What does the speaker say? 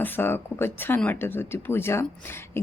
असं खूपच छान वाटत होती पूजा.